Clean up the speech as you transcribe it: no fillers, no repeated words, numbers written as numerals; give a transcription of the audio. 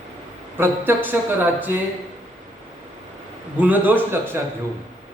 प्रत्यक्ष कराचे गुणदोष लक्षात घेऊन.